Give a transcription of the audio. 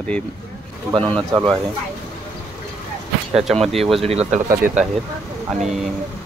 बनवणं चालू आहे. त्याच्यामध्ये वजडीला तडका देत आहेत आणि.